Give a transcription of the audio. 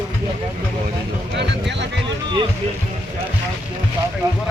રૂપિયા 5 5 1, 2, 3, 4, 5, 6, 7, 8.